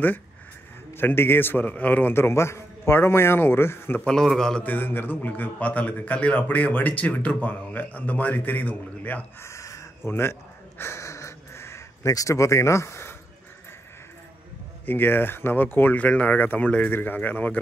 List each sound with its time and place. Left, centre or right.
0.9 s a man's voice: left
4.0 s a man's voice: centre
4.6 s a man's voice: left
9.4 s crow: left
10.8 s a sound: left
12.1 s speech: left
14.9 s a man's voice: left